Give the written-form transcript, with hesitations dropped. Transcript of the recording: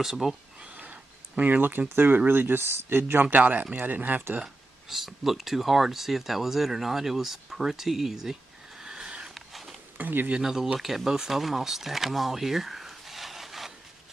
Noticeable. When you're looking through, it really just, it jumped out at me. I didn't have to look too hard to see if that was it or not. It was pretty easy. I'll give you another look at both of them. I'll stack them all here.